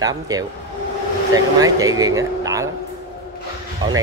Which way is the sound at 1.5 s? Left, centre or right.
Centre.